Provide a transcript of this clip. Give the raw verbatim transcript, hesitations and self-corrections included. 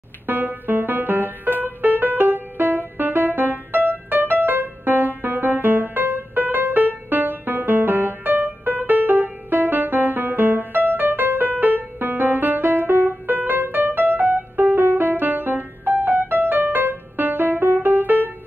(no speech)